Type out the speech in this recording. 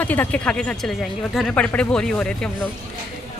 धक्के खा के घर चले जाएंगे, घर में पड़े पड़े बोर ही हो रहे थे हम लोग।